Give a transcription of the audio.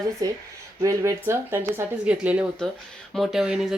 आहे वेलवेटचं, त्यांच्यासाठीच घेतलेलं होतं. मोठ्या वहिनीचं.